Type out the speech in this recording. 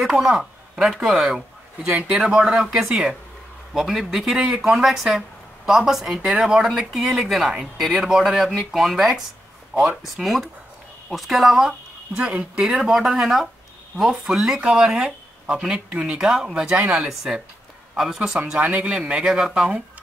देखो ना, रट क्यों रहे हो? ये जो इंटीरियर बॉर्डर है वो कैसी है, वो अपनी दिख ही रही है, कॉन्वेक्स है। तो आप बस इंटीरियर बॉर्डर लिख के ये लिख देना, इंटीरियर बॉर्डर है अपनी कॉन्वेक्स और स्मूथ। उसके अलावा जो इंटीरियर बॉर्डर है ना वो फुल्ली कवर है अपनी ट्यूनिका वेजाइनालिस से। अब इसको समझाने के लिए मैं क्या करता हूँ,